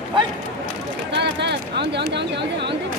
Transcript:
Tara, tara, aonde, aonde, aonde, aonde, aonde?